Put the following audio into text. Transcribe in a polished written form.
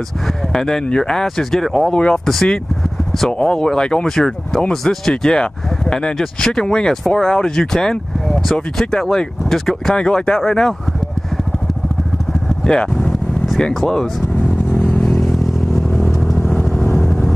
And then your ass, just get it all the way off the seat. So all the way, like almost this cheek, yeah. And then just chicken wing as far out as you can. So if you kick that leg, just go, kind of go like that right now. Yeah, it's getting close.